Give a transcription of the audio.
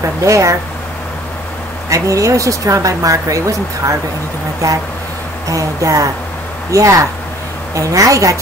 From there, I mean, it was just drawn by marker. It wasn't carved or anything like that. And, yeah. And I got